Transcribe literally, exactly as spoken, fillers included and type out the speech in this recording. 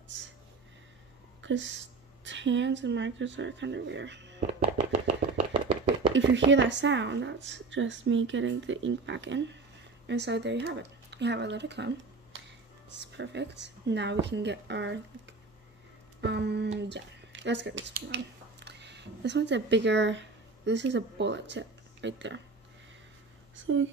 Because tans and markers are kind of rare. If you hear that sound, that's just me getting the ink back in. And so there you have it. You have our little cone. It's perfect. Now we can get our, um, yeah, let's get this one on. This one's a bigger, this is a bullet tip right there. So we